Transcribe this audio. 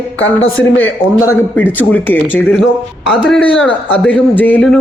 കന്നഡ സിനിമയെ ഒന്നടങ്കം പിടിച്ചു കുലുക്കുകയും ചെയ്തിരുന്നു. അതിനിടയിലാണ് അദ്ദേഹം ജയിലിനു